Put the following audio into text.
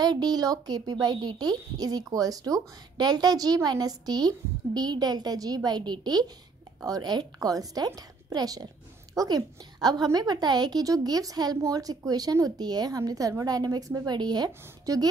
D log Kp by dt is equals to delta G minus T d delta G by dt और at constant pressure. Okay, अब हमें पता है कि जो Gibbs Helmholtz equation होती है, हमने थर्मोडायनेमिक्स में पढ़ी है, जो।